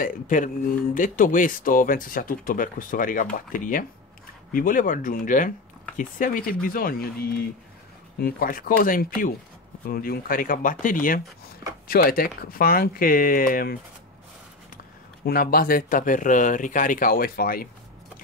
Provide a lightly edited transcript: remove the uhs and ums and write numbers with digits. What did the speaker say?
Detto questo, penso sia tutto per questo caricabatterie. Vi volevo aggiungere che se avete bisogno di un qualcosa in più, di un caricabatterie, Choetech fa anche una basetta per ricarica Wi-Fi.